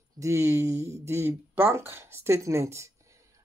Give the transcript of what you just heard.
The bank statement.